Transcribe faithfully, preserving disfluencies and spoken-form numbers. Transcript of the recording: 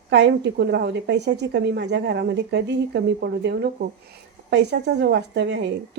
कायम टिकून राहू दे. पैशाची कमी माझ्या घरामध्ये कधीही कमी पडू देऊ नको. पैशाचा जो वास्तव्य आहे.